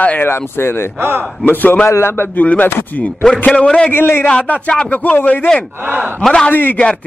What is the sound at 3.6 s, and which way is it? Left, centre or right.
Speech, centre.